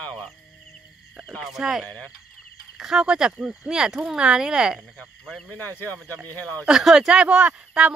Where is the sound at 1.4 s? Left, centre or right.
Centre.